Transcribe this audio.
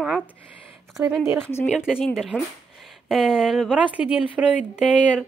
تقريبا دايرة 530 درهم. ال bracelet ديال الفرويد داير.